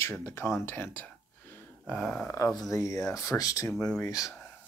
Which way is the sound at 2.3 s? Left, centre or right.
Left.